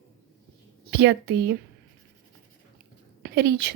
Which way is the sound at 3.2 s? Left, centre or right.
Right.